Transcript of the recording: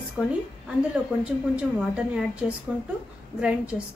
చేసుకొని అందులో కొంచెం కొంచెం వాటర్ని యాడ్ చేసుకుంటూ గ్రైండ్ చేసుకో.